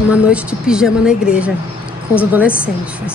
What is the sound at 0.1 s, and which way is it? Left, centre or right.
A woman's voice, centre.